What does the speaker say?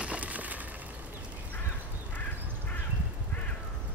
(no speech)